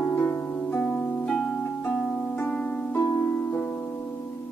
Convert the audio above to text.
(no speech)